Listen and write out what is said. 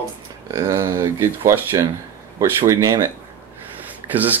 Good question. What should we name it? Because this